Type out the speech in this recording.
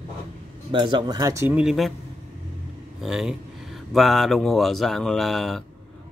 Bề rộng là 29 mm. Đấy. Và đồng hồ ở dạng là